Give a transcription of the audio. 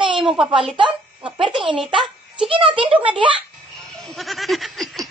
Imong papaliton? Nga perting inita? Sige na, tindog na diha.